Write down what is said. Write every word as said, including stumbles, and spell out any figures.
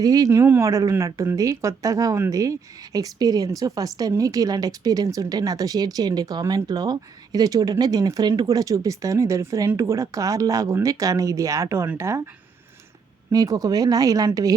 ఇది new model ఉన్నట్టుంది, కొత్తగా ఉంది experience. First time మీకు ఇలాంటి ఎక్స్పీరియన్స్ ఉంటే నాతో షేర్ చేయండి కామెంట్లో. ఇది చూడండి, దీని ఫ్రంట్ కూడా చూపిస్తాను. ఇది ఫ్రంట్ కూడా కార్ లాగా ఉంది, కానీ ఇది ఆటో అంట. మీకు ఒకవేళ ఇలాంటి.